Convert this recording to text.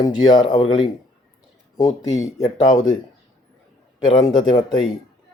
எம்ஜிஆர் அவர்களின் 108வது பிறந்த தினத்தை.